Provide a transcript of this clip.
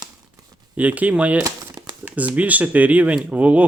який має збільшити рівень вологості.